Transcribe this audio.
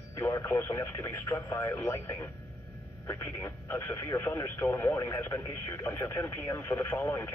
You are close enough to be struck by lightning. Repeating, a severe thunderstorm warning has been issued until 10 p.m. for the following.